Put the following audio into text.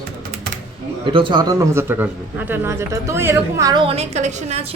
এটা হচ্ছে 58,000 টাকা আসবে। 58,000 টাকা। তো এরকম আরো অনেক কালেকশন আছে।